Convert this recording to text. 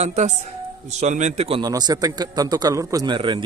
Plantas, usualmente cuando no hacía tanto calor, pues me rendí.